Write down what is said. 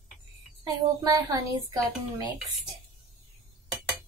I hope my honey's gotten mixed.